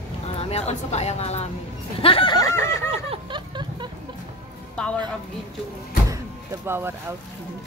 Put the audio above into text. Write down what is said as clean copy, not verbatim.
Alami, aku suka yang alami. Power of gincu. The power of.